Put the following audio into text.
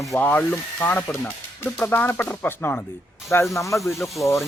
വാളിലും കാണപ്പെടുന്ന ഒരു പ്രധാനപ്പെട്ട പ്രശ്നമാണിത്. അതായത് നമ്മുടെ വീട്ടിൽ ഫ്ലോറിങ്.